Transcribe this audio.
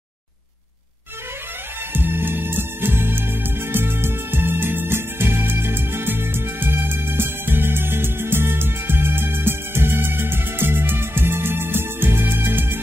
(no speech)